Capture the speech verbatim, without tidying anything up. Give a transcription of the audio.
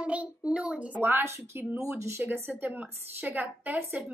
Nudes. Eu acho que nude chega a ser, chega até ser.